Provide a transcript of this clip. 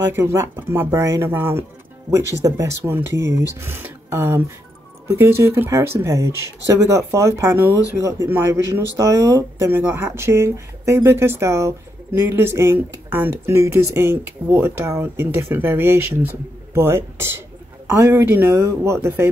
I can wrap my brain around which is the best one to use. We're going to do a comparison page. So we got 5 panels. We got my original style, then we got hatching, Faber-Castell, Noodler's ink, and Noodler's ink watered down in different variations. But I already know what the